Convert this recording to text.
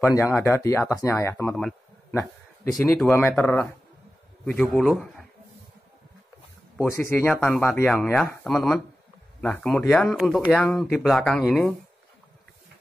Ban yang ada di atasnya ya teman-teman. Nah, di sini 2,70 meter, posisinya tanpa tiang ya teman-teman. Nah, kemudian untuk yang di belakang ini.